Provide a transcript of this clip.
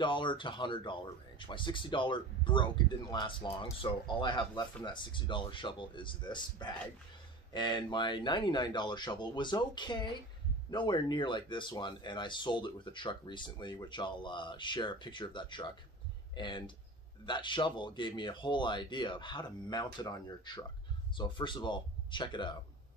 To $100 range. My $60 broke, it didn't last long, so all I have left from that $60 shovel is this bag. And my $99 shovel was okay, nowhere near like this one, and I sold it with a truck recently, which I'll share a picture of that truck. And that shovel gave me a whole idea of how to mount it on your truck. So first of all, check it out.